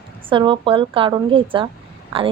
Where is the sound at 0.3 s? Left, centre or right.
Centre.